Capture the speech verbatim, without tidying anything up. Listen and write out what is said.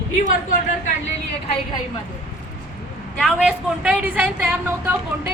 ही work order काढलेली आहे घाईघाईमध्ये. त्यावेळेस कोणतंही डिझाईन तयार नव्हतं, कोणतंही.